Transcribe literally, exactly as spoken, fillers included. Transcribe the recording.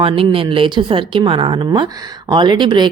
Morning నేను లేచేసరికి మా నాన్నమ్మ ఆల్రెడీ బ్రేక్.